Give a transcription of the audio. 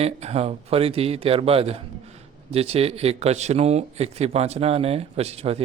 ફરીથી ત્યારબાદ જે છે એ કચ્છનું 1થી 5ના અને પછી 6થી.